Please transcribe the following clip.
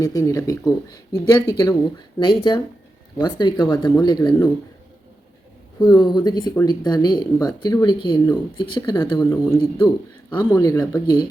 ನೀಡಬೇಕು. ವಿದ್ಯಾರ್ಥಿ ಕೆಲವು ನೈಜ ವಾಸ್ತವಿಕವಾದ ಮೌಲ್ಯಗಳನ್ನು ಹುದುಗಿಸಿಕೊಂಡಿದ್ದಾನೆ ಎಂಬ ತಿಳುವಳಿಕೆಯನ್ನು ಶಿಕ್ಷಕನಾದವನು ಹೊಂದಿದ್ದು, ಆ ಮೌಲ್ಯಗಳ ಬಗ್ಗೆ.